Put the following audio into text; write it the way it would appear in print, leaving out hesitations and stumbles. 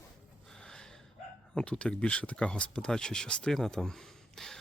А тут як більше така господарча частина там.